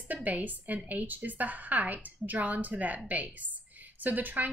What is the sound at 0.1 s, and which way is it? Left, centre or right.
A woman's voice, right.